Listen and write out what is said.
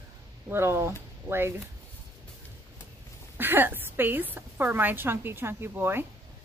Little leg space for my chunky, chunky boy.